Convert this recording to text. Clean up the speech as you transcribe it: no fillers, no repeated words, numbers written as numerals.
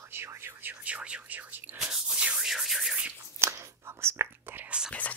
Hoje, hoje, hoje, hoje, hoje, hoje, hoje, hoje, hoje, hoje, hoje, hoje. Vamos pro que interessa. Mesa.